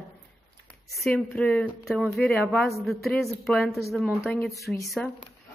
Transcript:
Sempre, estão a ver, é à base de 13 plantas da montanha de Suíça.